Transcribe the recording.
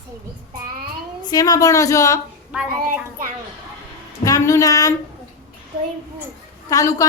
શેમાં ભણો છો? ગામનું નામ? તાલુકા.